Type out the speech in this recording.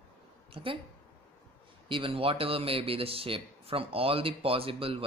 Okay, even whatever may be the shape, from all the possible